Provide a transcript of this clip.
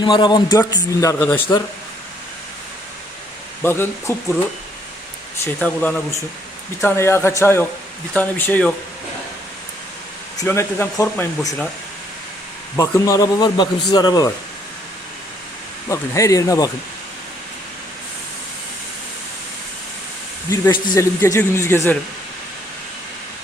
Benim arabam 400 binde arkadaşlar. Bakın kupkuru. Şeytan kulağına kurşun. Bir tane yağ kaçağı yok. Bir tane bir şey yok. Kilometreden korkmayın boşuna. Bakımlı araba var, bakımsız araba var. Bakın her yerine bakın. 1.5 dizelim, gece gündüz gezerim.